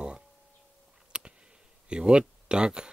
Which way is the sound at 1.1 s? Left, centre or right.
Centre.